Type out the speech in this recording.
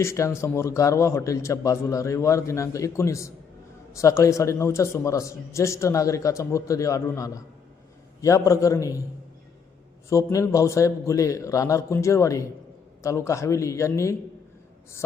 स्टँडसमोर गारवा हॉटेलच्या बाजूला रविवार दिनांक 19 सकाळी 9:30च्या सुमारास ज्येष्ठ नागरिकाचा मृतदेह आढळून आला. या प्रकरणी स्वप्नील भाऊसाहेब घुले, राहणार कुंजीरवाडी, तालुका हवेली यांनी.